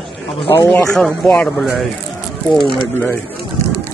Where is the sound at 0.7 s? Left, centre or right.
Centre.